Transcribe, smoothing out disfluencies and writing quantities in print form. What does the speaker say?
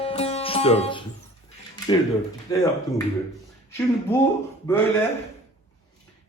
3, 4. Bir dörtlükte yaptığım gibi. Şimdi bu böyle.